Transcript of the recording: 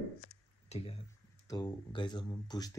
ठीक है, तो गाइस हम पूछते।